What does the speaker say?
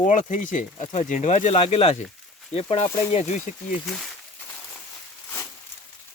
ઓળ થઈ છે અથવા ઝીંડવા જે લાગેલા છે એ પણ આપણે અહીંયા જોઈ શકીએ છીએ.